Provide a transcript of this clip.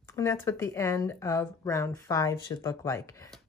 And that's what the end of round 5 should look like.